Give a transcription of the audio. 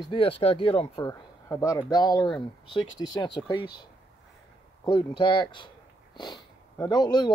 These discs, I get them for about $1.60 a piece, including tax. Now don't look